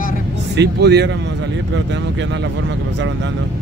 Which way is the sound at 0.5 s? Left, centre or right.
Right.